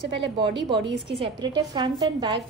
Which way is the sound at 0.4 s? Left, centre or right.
Centre.